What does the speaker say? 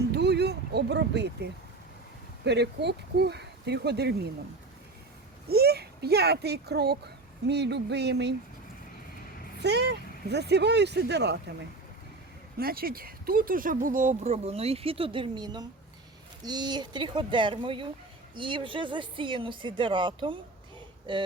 Рекомендую обробити перекопку триходерміном. І п'ятий крок, мій любимий, це засіваю сидератами. Значить, тут уже було оброблено і фітодерміном, і триходермою, і вже засіяно сидератом.